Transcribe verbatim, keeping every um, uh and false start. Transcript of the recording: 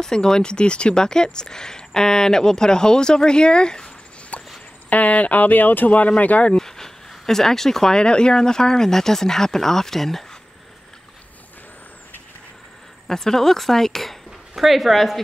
And go into these two buckets, and we'll put a hose over here and I'll be able to water my garden. It's actually quiet out here on the farm, and that doesn't happen often. That's what it looks like. Pray for us.